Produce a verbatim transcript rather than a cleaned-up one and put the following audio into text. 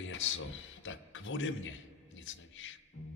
Něco, tak ode mě nic nevíš.